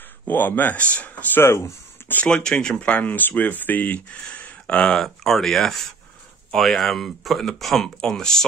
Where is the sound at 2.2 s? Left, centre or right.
Centre.